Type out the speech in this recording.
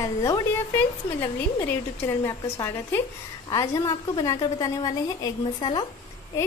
Hello dear friends, मैं लवलीन, मेरे YouTube channel में आपका स्वागत है। आज हम आपको बनाकर बताने वाले हैं एग मसाला। एग।